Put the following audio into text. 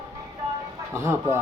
ఆహా.